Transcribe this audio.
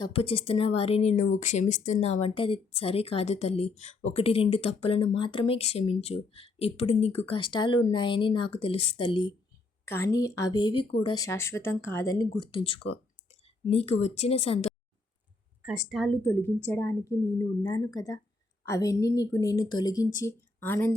తప్పు చేస్తున్న వారిని నువ్వు క్షమిస్తున్నావంటే అది సరికాదు తల్లి. ఒకటి రెండు తప్పులను మాత్రమే క్షమించు. ఇప్పుడు నీకు కష్టాలు ఉన్నాయని నాకు తెలుసు తల్లి. కానీ అవేవి కూడా శాశ్వతం కాదని గుర్తుంచుకో. నీకు వచ్చిన కష్టాలు తొలగించడానికి నేను ఉన్నాను కదా. అవన్నీ నీకు నేను తొలగించి ఆనంద.